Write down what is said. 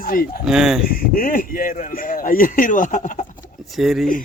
5000 ரூபா. சரி.